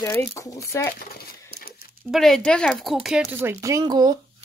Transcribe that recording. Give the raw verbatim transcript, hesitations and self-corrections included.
Very cool set. But it does have cool characters like Jingle.